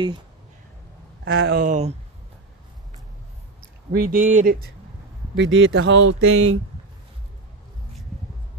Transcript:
I redid it, redid the whole thing.